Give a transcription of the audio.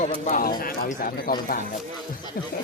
บ่าวอีสานตะกร้อบ้านๆครับ